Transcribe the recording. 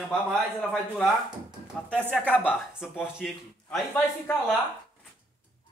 Mais, ela vai durar até se acabar essa portinha aqui. Aí vai ficar lá.